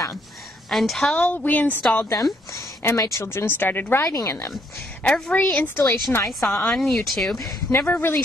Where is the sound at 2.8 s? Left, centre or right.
Left.